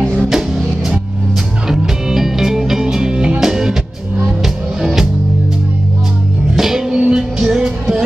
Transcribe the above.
Help me get back.